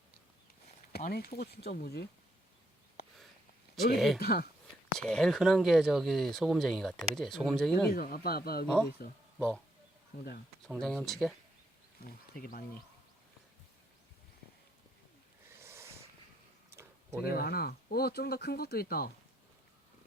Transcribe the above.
아니, 저거 진짜 뭐지? 여기도 있다. 제일 흔한 게 저기 소금쟁이 같아, 그지? 소금쟁이는 여기서 아빠 여기도 어? 있어. 뭐? 송장. 송장염치게? 어, 되게 많네. 되게 올해 많아. 오, 좀 더 큰 것도 있다.